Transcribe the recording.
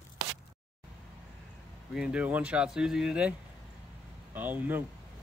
We're gonna do a one-shot Susie today? Oh no.